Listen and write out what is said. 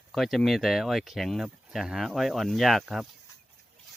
ก็จะมีแต่อ้อยแข็งครับ จะหาอ้อยอ่อนยากครับ